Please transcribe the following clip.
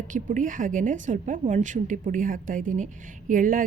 ಅಕ್ಕಿ ಪುಡಿ ಹಾಗೆಯೇ ಸ್ವಲ್ಪ ಒಣಶುಂಠಿ ಪುಡಿ ಹಾಕ್ತಾಯಿದ್ದೀನಿ. ಎಳ್ಳಾಗಿ.